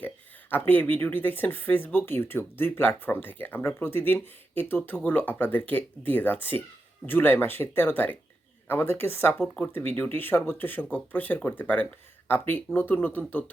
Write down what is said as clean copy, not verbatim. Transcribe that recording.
আপনি এই ভিডিওটি দেখছেন ফেসবুক, ইউটিউব দুই প্ল্যাটফর্ম থেকে। আমরা প্রতিদিন এই তথ্যগুলো আপনাদেরকে দিয়ে যাচ্ছি। জুলাই মাসের 13 তারিখ। আমাদেরকে সাপোর্ট করতে ভিডিওটি সর্বোচ্চ সংখ্যক প্রচার করতে পারেন। আপনি নতুন নতুন তথ্য।